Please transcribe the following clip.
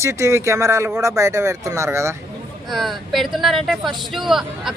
CCTV కెమెరాలు కూడా బయట పెడుతున్నారు కదా. పెడుతున్నారంటే ఫస్ట్.